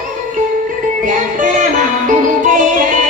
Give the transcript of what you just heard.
Các mộng kia.